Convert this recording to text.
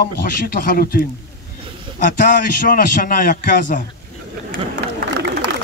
מוחשית לחלוטין. אתה הראשון השנה, יא קאזה.